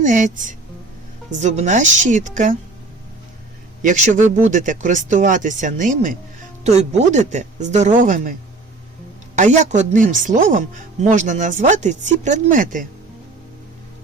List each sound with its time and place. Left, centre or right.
0.0 s speech: right
3.8 s speech: right